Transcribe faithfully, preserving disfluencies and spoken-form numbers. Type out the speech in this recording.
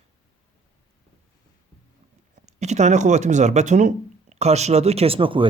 İki tane kuvvetimiz var. Betonun karşıladığı kesme kuvveti.